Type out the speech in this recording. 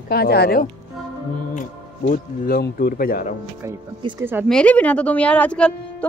कहाँ जा रहे हो? बहुत लॉन्ग टूर पे जा रहा हूँ कहीं पर। किसके साथ? मेरे बिना तो तुम यार आजकल।